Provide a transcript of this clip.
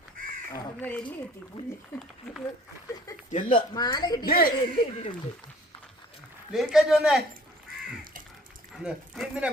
എല്ല് കിട്ടി, പുല്ല്. എല്ലാ മാല കിട്ടി, എല്ല് കിട്ടിയിട്ടുണ്ട്. ലീക്കേജ് വന്നേ. നീ എന്തിനാ?